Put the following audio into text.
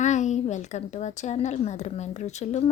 Hi, welcome to our channel మధురమైన రుచులు.